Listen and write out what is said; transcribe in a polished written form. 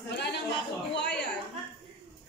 Wala nang makukuha yan.